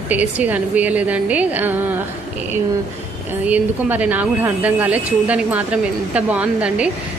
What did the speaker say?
టేస్టీగా అనిపించలేదండి. ఎందుకో మరి నాకు కూడా అర్థం కాలేదు. చూడడానికి మాత్రం ఎంత బాగుందండి.